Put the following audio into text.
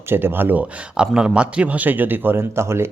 সবচাইতে ভালো। আপনার মাতৃভাষায় যদি করেন তাহলে।